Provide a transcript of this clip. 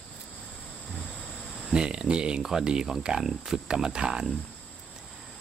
นี่เองข้อดีของการฝึกกรรมฐาน